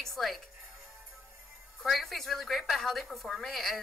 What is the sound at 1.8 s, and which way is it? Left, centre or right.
Speech, centre.